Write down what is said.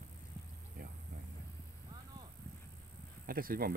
Ja, nem. Hát ez, hogy van.